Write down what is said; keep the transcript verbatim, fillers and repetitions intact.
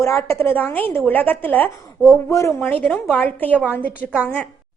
போராட்டத்துல தாங்க இந்த உலகத்துல ஒவ்வொரு மனிதனும் வாழ்க்கையை வாழ்ந்துட்டு இருக்காங்க.